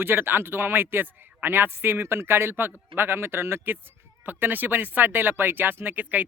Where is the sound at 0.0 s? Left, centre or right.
Right.